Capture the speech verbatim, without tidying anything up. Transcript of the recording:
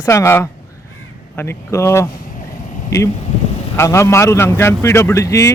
आसा हांगा आनीक ही हांगा मारून हांगच्यान पी डब्ल्यू डीची.